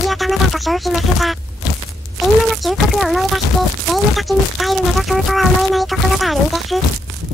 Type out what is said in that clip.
い頭だと称しますが、エンマの忠告を思い出して、霊夢たちに伝えるなどそうとは思えないところがあるんです。